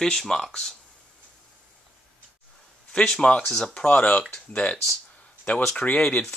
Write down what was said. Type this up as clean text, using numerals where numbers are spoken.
Fishmox. Fishmox is a product that was created